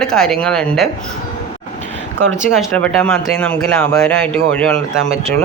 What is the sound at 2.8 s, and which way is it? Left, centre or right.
Speech, centre.